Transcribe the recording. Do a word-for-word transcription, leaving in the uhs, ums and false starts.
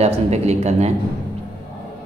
Option पे click करना है।